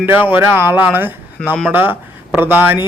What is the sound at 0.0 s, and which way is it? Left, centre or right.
Speech, right.